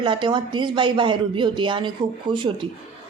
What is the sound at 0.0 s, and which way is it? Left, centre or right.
Speech, centre.